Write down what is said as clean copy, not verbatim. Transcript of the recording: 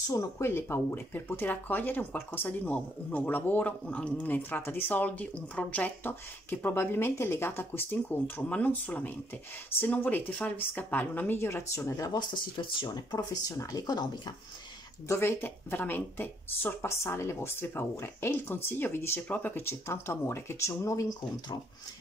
Sono quelle paure per poter accogliere un qualcosa di nuovo, un nuovo lavoro, un'entrata di soldi, un progetto che probabilmente è legato a questo incontro, ma non solamente. Se non volete farvi scappare una migliorazione della vostra situazione professionale, economica, dovete veramente sorpassare le vostre paure. E il consiglio vi dice proprio che c'è tanto amore, che c'è un nuovo incontro.